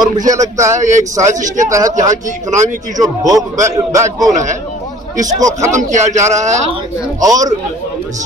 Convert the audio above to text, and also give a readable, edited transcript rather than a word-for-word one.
और मुझे लगता है ये एक साजिश के तहत यहाँ की इकोनॉमी की जो बैकबोन है, इसको ख़त्म किया जा रहा है और।